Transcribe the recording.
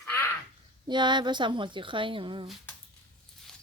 ยายไปสับหัวสิไคหยังอะ